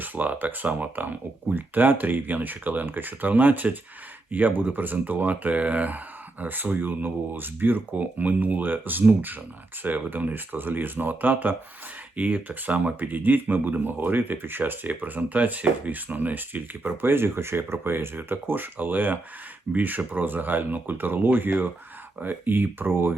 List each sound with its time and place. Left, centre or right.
0.0 s speech: right